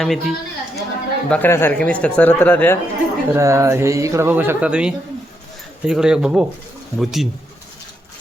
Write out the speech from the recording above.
आम्ही ती बकऱ्यासारखे नुसतं चरत राहत्या. तर हे इकडं बघू शकता तुम्ही, इकडे एक बाबू भूतीन.